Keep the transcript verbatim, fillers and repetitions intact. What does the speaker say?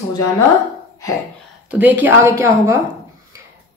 हो जाना है। तो देखिए आगे क्या होगा।